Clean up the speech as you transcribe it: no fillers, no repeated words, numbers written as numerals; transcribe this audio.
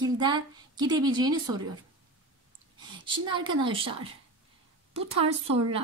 Şekilde gidebileceğini soruyor. Şimdi arkadaşlar, bu tarz sorular.